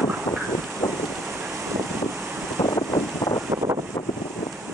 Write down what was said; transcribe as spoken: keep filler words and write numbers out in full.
(no speech)